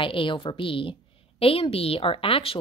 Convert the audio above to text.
A over B, A and B are actually